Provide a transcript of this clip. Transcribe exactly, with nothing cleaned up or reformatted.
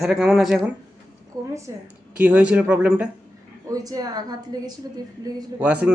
ব্যথাটা কেমন আছে এখন? কমেছে। কী হয়েছিল প্রবলেমটা? ওই যে আঘাত লেগেছিলো, দিয়ে ফুলে গেছিলো। ওয়াশিং।